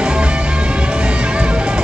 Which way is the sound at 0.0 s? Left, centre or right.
Centre.